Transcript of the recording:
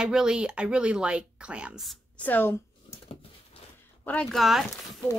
I really like clams. So what I got for